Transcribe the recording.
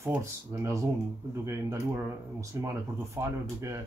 Forcë dhe me dhunë, duke i ndaluar muslimanët për t'u falur, duke.